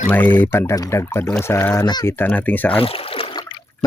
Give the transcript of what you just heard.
May pandagdag pa doon sa nakita nating saang.